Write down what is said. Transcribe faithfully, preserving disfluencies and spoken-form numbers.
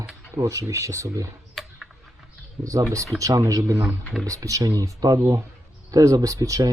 Tu oczywiście sobie zabezpieczamy, żeby nam zabezpieczenie nie wpadło. Te zabezpieczenie.